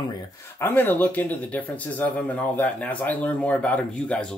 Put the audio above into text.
Rear. I'm going to look into the differences of them and all that, and as I learn more about them, you guys will